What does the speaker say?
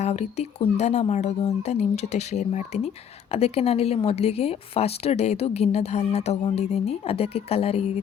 ಯಾವ ರೀತಿ ಕುಂದನ ಮಾಡೋದು ಅಂತ ನಿಮ್ಮ ಜೊತೆ ಶೇರ್ ಮಾಡ್ತೀನಿ. ಅದಕ್ಕೆ ನಾನಿಲ್ಲಿ ಮೊದಲಿಗೆ ಫಸ್ಟ್ ಡೇದು ಗಿಣ್ಣದ ಹಾಲನ್ನ ತೊಗೊಂಡಿದ್ದೀನಿ. ಅದಕ್ಕೆ ಕಲರ್ ಈ